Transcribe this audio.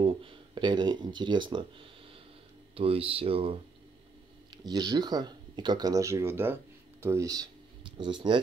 Реально интересно. То есть ежиха и как она живет, да, то есть заснять.